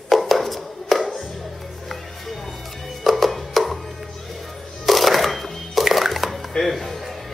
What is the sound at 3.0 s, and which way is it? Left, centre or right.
Music, centre.